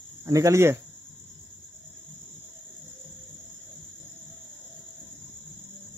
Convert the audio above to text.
निकलिए।